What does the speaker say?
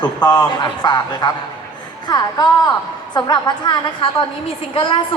ถูกต้องอ่ะฝากเลยครับ ค่ะก็สำหรับพัชชานะคะ ตอนนี้มีซิงเกิลล่าสุด